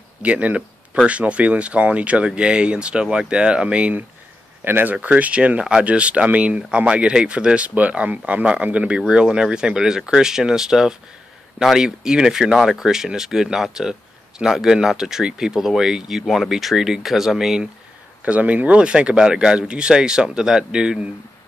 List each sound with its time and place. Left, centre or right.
0.2 s speech: right
4.6 s speech: right
5.0 s speech: right; by 17.6 s centre
18.2 s speech: right